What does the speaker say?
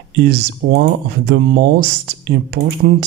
Is one of the most important.